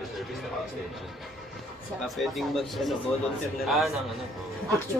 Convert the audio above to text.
Service ng extension. Baka pwedeng mag, ano, volunteer na lang. Ah, ng ano. Actually,